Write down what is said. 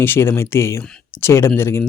నిషేధం అయితే చేయడం జరిగింది.